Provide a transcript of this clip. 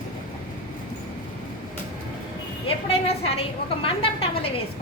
ఎప్పుడైనా సరే ఒక మందం టవల్ వేసుకోవాలి.